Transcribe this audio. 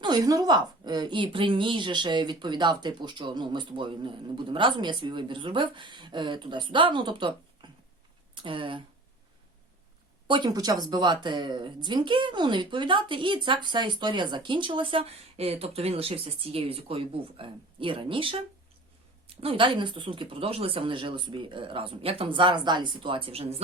Ну, ігнорував. І при ній же ж відповідав, типу, що, ну, ми з тобою не будемо разом, я свій вибір зробив, туди-сюди. Ну, тобто, потім почав збивати дзвінки, ну, не відповідати, і ця вся історія закінчилася. Тобто він лишився з цією, з якою був і раніше. Ну і далі в них стосунки продовжилися, вони жили собі разом. Як там зараз далі ситуація, вже не знаю.